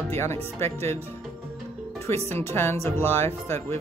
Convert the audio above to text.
The unexpected twists and turns of life that we've